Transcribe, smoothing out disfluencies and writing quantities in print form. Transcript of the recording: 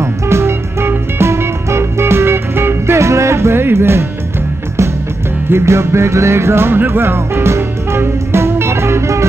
Big leg, baby. Keep your big legs on the ground.